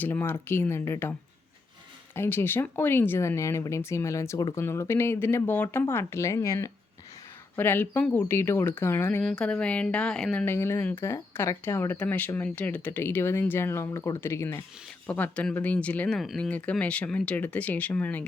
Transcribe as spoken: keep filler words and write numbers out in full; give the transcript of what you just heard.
Mark ചെയ്യുന്നുണ്ട് കേട്ടോ. അതിന് ശേഷം ഒരു ഇഞ്ച് തന്നെയാണ് ഇവിടെയും സീം അലവൻസ് കൊടുക്കുന്നുള്ളൂ. പിന്നെ ഇതിന്റെ ബോട്ടം പാർട്ടിൽ ഞാൻ ഒരല്പം കൂട്ടിയിട്ട് കൊടുക്കുകയാണ്. നിങ്ങൾക്കത് വേണ്ട എന്നുണ്ടെങ്കിൽ നിങ്ങൾക്ക് കറക്റ്റ് അവിടുത്തെ മെഷർമെൻറ്റ് എടുത്തിട്ട് ഇരുപത് ഇഞ്ചാണല്ലോ നമ്മൾ കൊടുത്തിരിക്കുന്നത്. അപ്പോൾ പത്തൊൻപത് ഇഞ്ചിൽ നിങ്ങൾക്ക് മെഷർമെൻറ്റ് എടുത്ത ശേഷം വേണമെങ്കിൽ.